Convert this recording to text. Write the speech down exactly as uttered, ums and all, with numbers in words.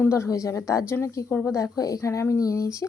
সুন্দর হয়ে যাবে। তার জন্য কি করব দেখো, এখানে আমি নিয়ে নিয়েছি।